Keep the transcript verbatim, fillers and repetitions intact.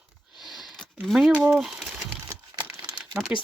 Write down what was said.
Мило. Написано.